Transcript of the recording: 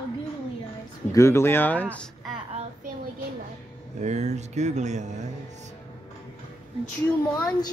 Googly Eyes. Googly Eyes? At Family Game Night. There's Googly Eyes. Jumanji.